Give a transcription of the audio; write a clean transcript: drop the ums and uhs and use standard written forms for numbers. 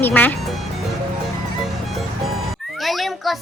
อีกไหม อย่าลืมกด